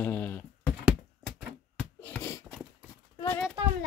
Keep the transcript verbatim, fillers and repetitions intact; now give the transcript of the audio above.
Może tam.